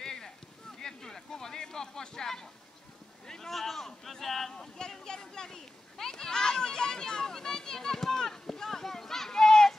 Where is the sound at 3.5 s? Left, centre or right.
Centre.